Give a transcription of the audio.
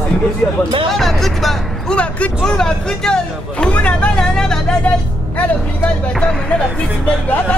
Mais bakiti ba ou bakiti ou bakiti ou na bana na badada ele brigade batama na bakiti.